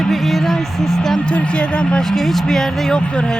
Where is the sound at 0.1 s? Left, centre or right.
Centre.